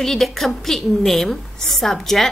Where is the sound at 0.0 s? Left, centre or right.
Centre.